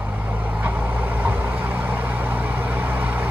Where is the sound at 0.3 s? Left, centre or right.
Right.